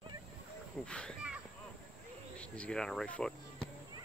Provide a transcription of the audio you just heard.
Oof. She needs to get on her right foot.